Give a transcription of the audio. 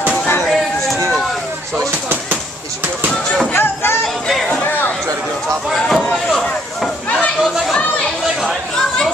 So she go for the choke. Try to get on top of her.